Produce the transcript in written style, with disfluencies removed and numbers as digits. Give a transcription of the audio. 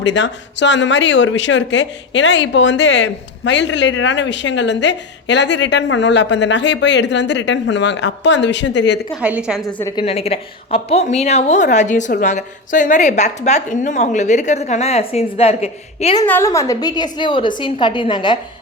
அப்படி தான். ஸோ அந்த மாதிரி ஒரு விஷயம் இருக்குது. ஏன்னா இப்போ வந்து மயில் ரிலேட்டடான விஷயங்கள் வந்து எல்லாத்தையும் ரிட்டர்ன் பண்ணணும்ல, அப்போ அந்த நகையை போய் எடுத்துகிட்டு வந்து ரிட்டர்ன் பண்ணுவாங்க. அப்போ அந்த விஷயம் தெரியறதுக்கு ஹைலி சான்சஸ் இருக்குதுன்னு நினைக்கிறேன். அப்போது மீனாவும் ராஜியும் சொல்லுவாங்க. ஸோ இது மாதிரி back to back இன்னும் அவங்கள வெறுக்கிறதுக்கான சீன்ஸ் தான் இருக்குது. இருந்தாலும் அந்த பிடிஎஸ்லேயே ஒரு சீன் காட்டியிருந்தாங்க.